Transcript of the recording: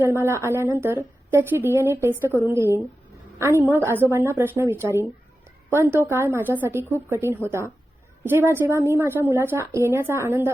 जन्माला आल्यानंतर त्याची DNA taste करून घेईन आणि मग आजोबांना प्रश्न विचारीन. पण तो काळ माझ्यासाठी खूप कठीण होता. जेव्हा जेव्हा मी माझ्या मुलाच्या येण्याचा आनंद.